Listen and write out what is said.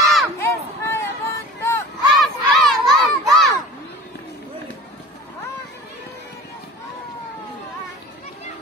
اصحى يا بندق، اصحى يا بندق.